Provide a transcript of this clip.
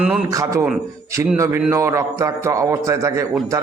খাতুন ছিন্ন ভিন্ন রক্তাক্ত অবস্থায় তাকে উদ্ধার।